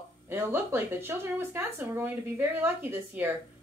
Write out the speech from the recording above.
And it looked like the children of Wisconsin were going to be very lucky this year.